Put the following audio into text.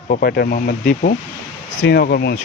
Proprietor Mohammad Dipu, Srinagar Munshi.